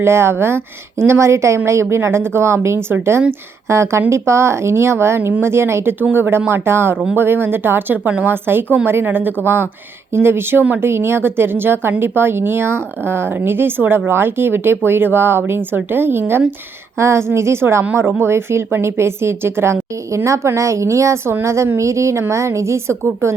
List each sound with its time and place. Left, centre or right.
0.0 s a woman's voice: right